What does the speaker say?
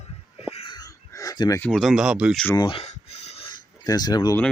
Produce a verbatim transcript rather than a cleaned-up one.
Demek ki buradan daha bir uçurumu. Deniz burada olduğuna.